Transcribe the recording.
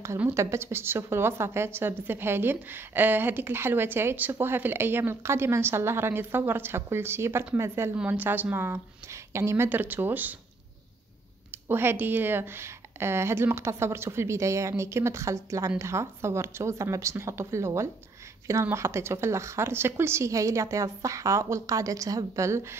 المثبت باش تشوفوا الوصفات بزاف هايلين. هذيك الحلوة تاعي تشوفوها في الأيام القادمة ان شاء الله، راني صورتها كل شيء برك مازال المونتاج ما يعني ما درتوش. وهذه هاد المقطع صورته في البداية، يعني كيما دخلت لعندها صورته زعما باش نحطه في الأول، finalement حطيته في الآخر. جا كل شيء هايل، يعطيها الصحة والقعده تهبل.